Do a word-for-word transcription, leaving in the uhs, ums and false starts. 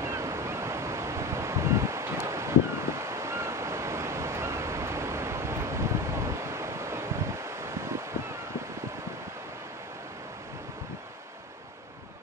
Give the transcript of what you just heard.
(no speech)